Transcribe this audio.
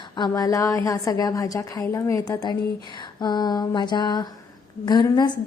आम्हाला ह्या सगळ्या भाज्या खायला मिळतात आणि माझ्या घरूनच.